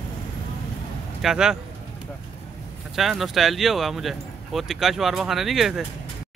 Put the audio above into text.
कैसा? अच्छा, नॉस्टैल्जिया हुआ मुझे। वो टिक्का शवारमा खाने नहीं गए थे?